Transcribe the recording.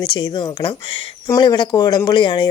ചെയ്ത് നോക്കണം. നമ്മളിവിടെ കുടംപുളിയാണ്.